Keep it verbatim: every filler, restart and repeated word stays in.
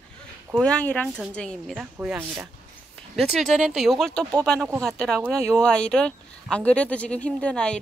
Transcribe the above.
고양이랑 전쟁입니다. 고양이랑. 며칠 전엔 또 요걸 또 뽑아놓고 갔더라고요. 요 아이를. 안 그래도 지금 힘든 아이.